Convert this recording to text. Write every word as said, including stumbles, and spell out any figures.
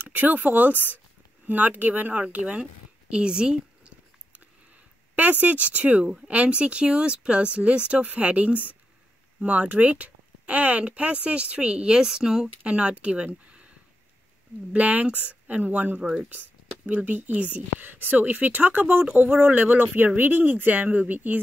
True, false, not given or given, easy. Passage two, M C Qs plus list of headings, moderate. And passage three, yes, no, and not given, blanks and one words will be easy. So if we talk about overall level of your reading exam will be easy.